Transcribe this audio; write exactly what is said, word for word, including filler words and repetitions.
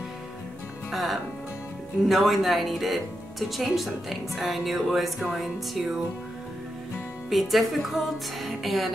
Um, knowing that I needed to change some things. I knew it was going to be difficult, and